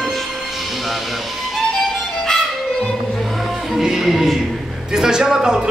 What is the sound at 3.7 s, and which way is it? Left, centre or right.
Music, centre.